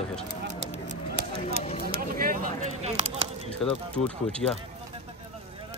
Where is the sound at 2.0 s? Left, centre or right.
Right.